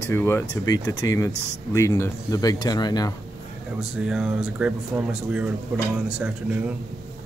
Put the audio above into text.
To beat the team that's leading the Big Ten right now? It was a great performance that we were able to put on this afternoon.